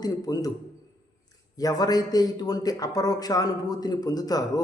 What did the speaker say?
పొందు. ఎవరైతే ఇటువంటి అపరోక్షానుభూతిని పొందుతారో.